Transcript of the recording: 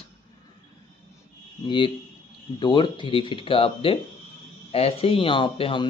ये door 3 feet का आप दे। ऐसे ही यहाँ पे हम।